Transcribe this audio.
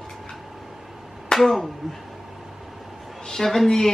Boom. Chevigny.